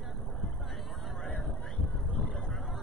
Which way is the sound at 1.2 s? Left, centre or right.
Left.